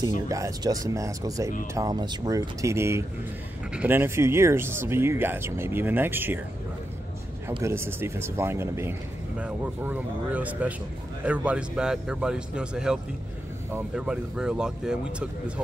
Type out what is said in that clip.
Senior guys, Justin Mascoll, Xavier Thomas, Rook, TD. But in a few years, this will be you guys, or maybe even next year. How good is this defensive line going to be? Man, we're going to be real special. Everybody's back. Everybody's, you know what I'm saying, healthy. Everybody's very locked in. We took this whole